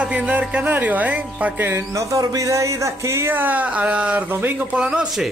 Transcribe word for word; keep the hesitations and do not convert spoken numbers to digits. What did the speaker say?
La tienda del Canario, ¿eh? Para que no te olvidéis de aquí al domingo por la noche.